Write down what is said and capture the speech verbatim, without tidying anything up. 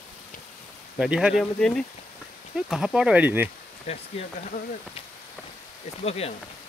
වැඩි හරියම තියෙන්නේ මේ කහ පාට වැඩි නේ. ටැක්ස් කීයක් ගහනවද? එස් බක යනවා.